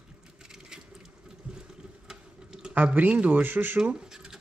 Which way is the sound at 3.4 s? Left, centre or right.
Right.